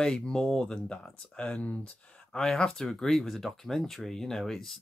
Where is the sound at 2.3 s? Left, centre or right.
Centre.